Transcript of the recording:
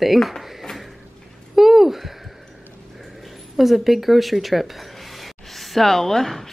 Thing. Ooh, it was a big grocery trip. So